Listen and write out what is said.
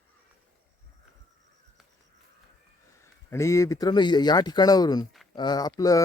आणि मित्रांनो, या ठिकाणावरून आपलं.